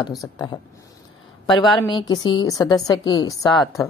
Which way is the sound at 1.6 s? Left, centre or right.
Centre.